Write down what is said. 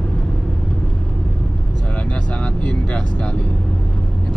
Jalannya sangat indah sekali. Itu.